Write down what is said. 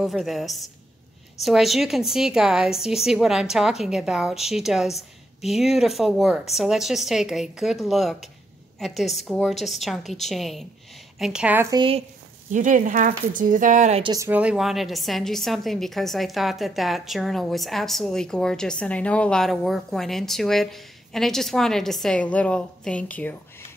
Over this. So as you can see, guys, you see what I'm talking about. She does beautiful work. So let's just take a good look at this gorgeous chunky chain. And Kathy, you didn't have to do that. I just really wanted to send you something because I thought that that journal was absolutely gorgeous, and I know a lot of work went into it, and I just wanted to say a little thank you.